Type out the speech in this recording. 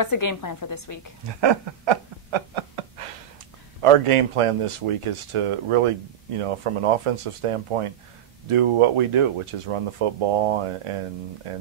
What's the game plan for this week? Our game plan this week is to really, from an offensive standpoint, do what we do, which is run the football and